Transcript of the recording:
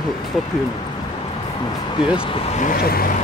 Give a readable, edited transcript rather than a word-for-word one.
Popijemo na pijesku, noćas.